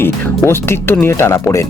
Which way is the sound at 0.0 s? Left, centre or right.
Left.